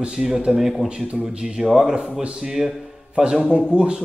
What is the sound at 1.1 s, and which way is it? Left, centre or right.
Speech, right.